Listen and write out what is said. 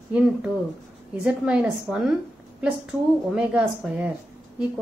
Into z minus 1 plus 2 omega square.